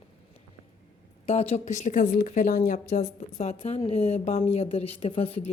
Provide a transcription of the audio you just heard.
Daha çok kışlık hazırlık falan yapacağız zaten. Bamyadır işte fasulye.